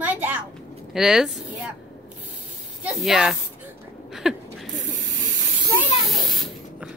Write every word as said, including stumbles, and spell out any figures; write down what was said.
Mine's out. It is? Yeah. Just Yeah. Straight at me.